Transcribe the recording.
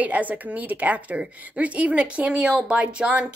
As a comedic actor. There's even a cameo by John.